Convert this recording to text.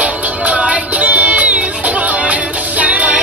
My knees wouldn't.